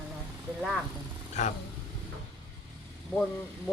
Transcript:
นะเป็นล่าง ครับ บน